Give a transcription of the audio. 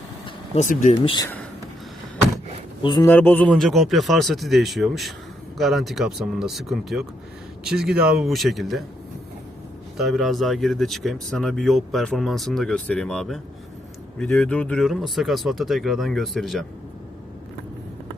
Nasip değilmiş. Uzunlar bozulunca komple far seti değişiyormuş. Garanti kapsamında sıkıntı yok. Çizgi de abi bu şekilde. Daha biraz daha geride çıkayım. Sana bir yol performansını da göstereyim abi. Videoyu durduruyorum. Islak asfaltta tekrardan göstereceğim.